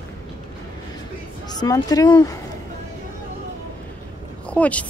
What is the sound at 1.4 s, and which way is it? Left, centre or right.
Speech, centre.